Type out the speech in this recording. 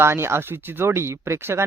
आणि आशूची जोडी प्रेक्षकांना.